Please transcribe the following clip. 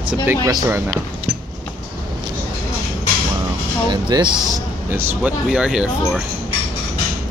It's a big restaurant now. Wow. And this is what we are here for.